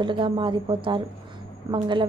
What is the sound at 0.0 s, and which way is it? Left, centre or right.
A woman's voice, centre.